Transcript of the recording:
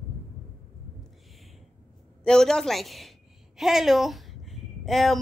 They were just like, hello.